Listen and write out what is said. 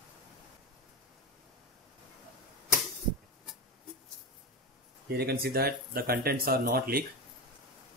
Here you can see that the contents are not leaked.